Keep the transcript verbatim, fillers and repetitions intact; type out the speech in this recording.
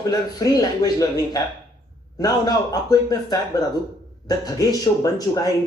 Popular free language learning app. Now now आपको एक मैं फैक्ट बता दूं, the Thugesh show बन चुका है।